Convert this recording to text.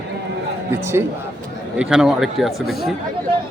দিচ্ছি। এখানেও আরেকটি আছে, দেখি।